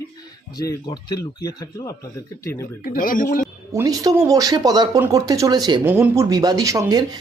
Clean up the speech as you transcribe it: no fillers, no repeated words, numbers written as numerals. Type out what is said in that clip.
যে গর্তে লুকিয়ে থাকলেও আপনাদেরকে টেনে বের করবে। 19তম বর্ষে পদার্পণ করতে চলেছে মোহনপুর বিবাদী সংঘের।